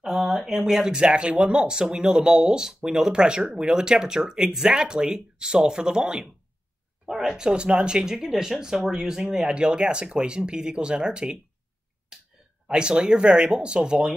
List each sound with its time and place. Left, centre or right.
0.0 s speech: centre
7.3 s speech: centre
12.1 s a sound: centre
12.6 s speech: centre